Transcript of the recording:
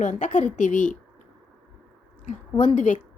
ಅಂತ ಕರಿತೀವಿ. ಒಂದು ವ್ಯಕ್ತಿ.